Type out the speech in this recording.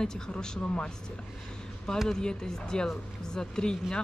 Найти хорошего мастера. Павел ей это сделал за 3 дня.